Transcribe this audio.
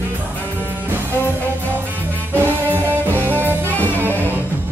(no speech)